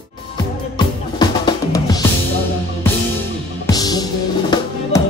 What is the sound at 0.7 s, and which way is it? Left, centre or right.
Music, centre.